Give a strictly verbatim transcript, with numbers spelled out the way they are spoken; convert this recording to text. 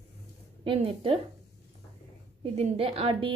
എന്നിട്ട് ഇതിന്റെ അടി.